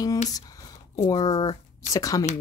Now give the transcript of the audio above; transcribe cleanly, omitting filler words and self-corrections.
Or succumbing.